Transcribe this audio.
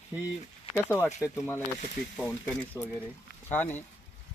ही कसं वाटतंय तुम्हाला याचं पीक पाहून, कणीस वगैरे? छान आहे.